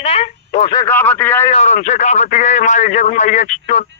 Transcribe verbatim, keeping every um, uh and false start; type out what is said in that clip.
उसे का बतियाई और उनसे का बतियाई, हमारी इज्जत मैया।